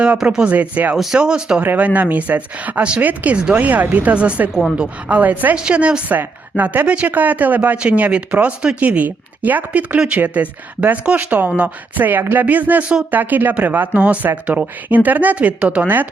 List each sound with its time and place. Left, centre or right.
0.3 s a woman's voice: right
0.9 s speech: centre
1.6 s a woman's voice: right